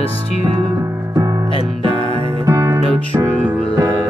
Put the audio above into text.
Just you and I know true love.